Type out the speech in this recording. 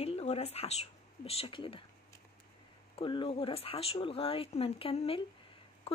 غرز حشو بالشكل ده، كله غرز حشو لغاية ما نكمل.